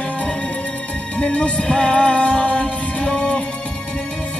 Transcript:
Nello spazio.